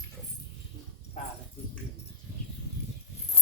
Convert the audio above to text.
ตาละคือ